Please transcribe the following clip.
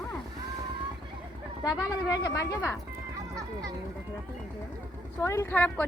যাবা আমাদের বাড়ি যাবা? শরীর খারাপ।